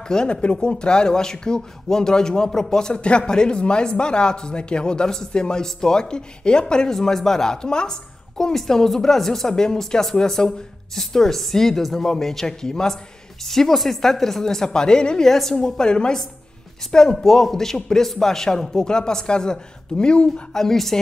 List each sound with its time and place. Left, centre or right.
0.1 s a woman's voice: centre
2.9 s a woman's voice: left
15.3 s a woman's voice: centre
15.8 s a woman's voice: left